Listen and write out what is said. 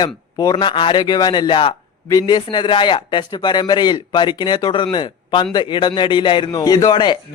പൂർണ്ണ ആരോഗ്യവാനല്ല. വിൻഡീസിനെതിരായ ടെസ്റ്റ് പരമ്പരയിൽ പരിക്കിനെ തുടർന്ന് പന്ത് ഇടം നേടിയില്ലായിരുന്നു. ഇതോടെ.